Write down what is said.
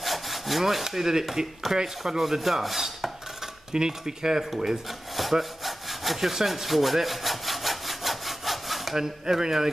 You might see that it creates quite a lot of dust you need to be careful with, but if you're sensible with it, and every now and